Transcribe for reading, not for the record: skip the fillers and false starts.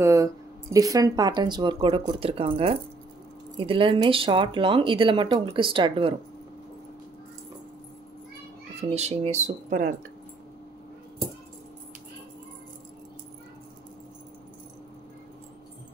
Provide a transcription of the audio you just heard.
Different patterns ஒர்க்கோட கொடுத்துருக்காங்க. இதுலயுமே short long, இதில் மட்டும் உங்களுக்கு ஸ்டட் வரும். ஃபினிஷிங்கே சூப்பராக இருக்குது.